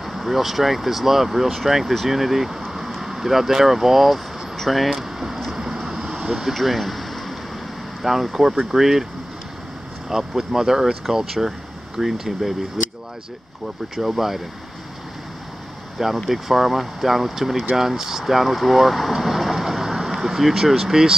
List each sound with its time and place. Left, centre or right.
0.0 s speech: centre
4.9 s vehicle: centre
6.1 s speech: centre
6.5 s a sound: centre
8.0 s speech: centre
10.0 s speech: centre
12.0 s speech: centre
13.9 s speech: centre
16.3 s speech: centre
18.2 s vehicle: centre
20.7 s speech: centre